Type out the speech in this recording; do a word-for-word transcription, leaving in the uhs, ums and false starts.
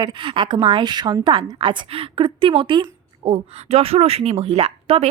এক মায়ের সন্তান আজ কীর্তিমতী ও যশরসিনী মহিলা। তবে।